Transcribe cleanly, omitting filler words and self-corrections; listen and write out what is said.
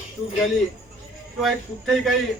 चूक झाली किंवा एक कुठेही काही.